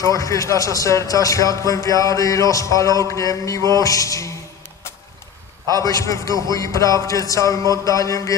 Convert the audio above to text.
Oświeć nasze serca światłem wiary i rozpal ogniem miłości, abyśmy w duchu i prawdzie całym oddaniem.